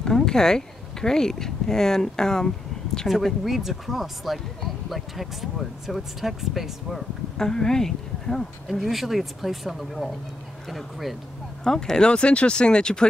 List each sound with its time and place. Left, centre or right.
0.0 s speech: centre
3.1 s speech: centre
7.3 s speech: centre
11.6 s speech: centre